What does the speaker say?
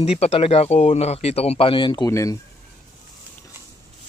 Hindi pa talaga ako nakakita kung paano yan kunin.